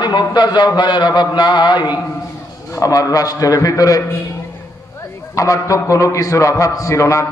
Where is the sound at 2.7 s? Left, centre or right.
Left.